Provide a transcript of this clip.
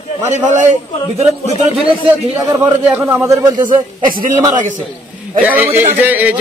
মারি ফেলাই ভিতরে ভিতরে ধুয়ে রাখছে, ধুয়ে রাখার পরে এখন আমাদের বলতেছে অ্যাক্সিডেন্টলি মারা গেছে। এই যে।